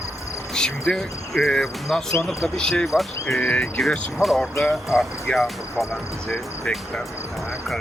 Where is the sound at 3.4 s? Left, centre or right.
Left.